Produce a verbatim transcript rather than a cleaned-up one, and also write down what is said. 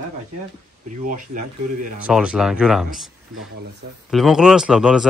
Aka, bir yuvoshliklarni ko'rib beramiz. Solishlarni ko'ramiz. Xudo xohlasa. Telefon qilaverasizlar, xudo xohlasa.